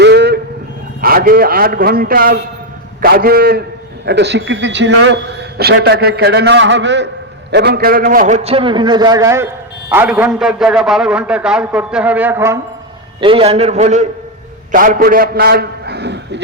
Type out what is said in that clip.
আগে 8 ঘন্টার কাজের একটা স্বীকৃতি ছিল, সেটাকে কেড়ে নেওয়া হবে এবং কেড়ে নেওয়া হচ্ছে বিভিন্ন জায়গায়। 8 ঘন্টার জায়গায় 12 ঘন্টা কাজ করতে হবে এখন এই আইনের ফলে। তারপরে আপনার।